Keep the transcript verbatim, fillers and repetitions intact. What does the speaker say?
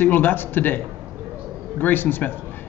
Well, that's today. Grayson Smith.